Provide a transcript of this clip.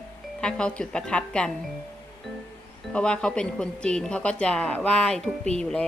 ถ้าเขาจุดประทัดกัน เพราะว่าเขาเป็นคนจีนเขาก็จะไหว้ทุกปีอยู่แล้ว